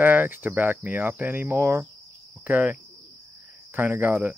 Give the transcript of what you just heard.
To back me up anymore. Okay? Kind of got a